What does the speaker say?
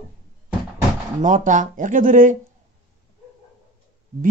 9টা। একেদৰে।